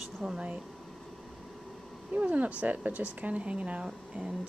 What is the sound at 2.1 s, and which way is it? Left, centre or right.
Speech, right.